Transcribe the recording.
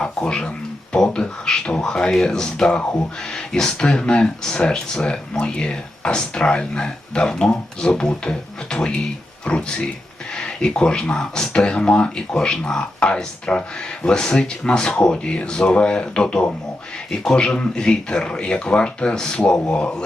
А кожен подих штовхає з даху, і стигне серце моє астральне, давно забуте в твоїй руці. І кожна стигма, і кожна айстра висить на сході, зове додому, і кожен вітер, як варте слово.